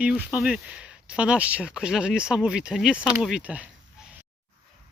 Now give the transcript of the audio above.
I już mamy 12 koźlarzy, niesamowite, niesamowite.